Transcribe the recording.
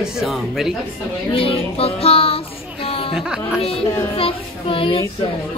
Song. Ready? Meatball pasta,